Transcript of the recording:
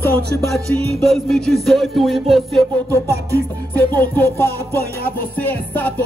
Te bati em 2018 e você voltou pra pista, você voltou pra apanhar, você é sapo.